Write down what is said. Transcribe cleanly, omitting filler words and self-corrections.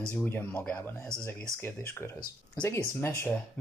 Úgy önmagában ehhez az egész kérdéskörhöz. Az egész mese.